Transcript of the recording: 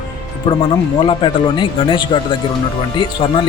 ఇప్పుడు మనం మూలాపేటలోని గణేష్ ఘాట్ దగ్గర ఉన్నటువంటి స్వర్ణ